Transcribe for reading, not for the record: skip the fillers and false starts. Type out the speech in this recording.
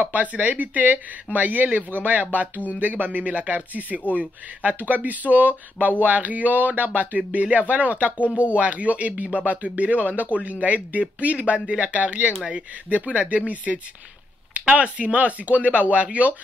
Pasi nayebi te mayele vraiment ya bato ndenge bamemelaka artiste oyo. Atuka biso bawario na bato ebele avant nano ata nkombo Wario ebima, bato ebele babanda kolinga ye depuis libandeli ya carrière na ye, depuis na 2007. Awa nsima awa sikoyo nde bawario.